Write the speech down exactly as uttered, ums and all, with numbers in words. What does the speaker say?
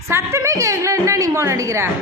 சத்தமே கேட்கல, என்ன நீ மோன் அடிக்கிற?